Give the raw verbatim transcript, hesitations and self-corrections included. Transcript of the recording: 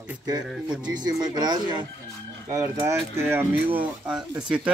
Este, muchísimas gracias. La verdad, este amigo, ah, si usted